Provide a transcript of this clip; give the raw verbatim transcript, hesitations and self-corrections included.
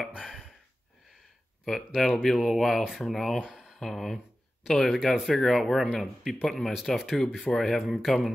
But that'll be a little while from now. Uh, until I gotta figure out where I'm gonna be putting my stuff to before I have them coming.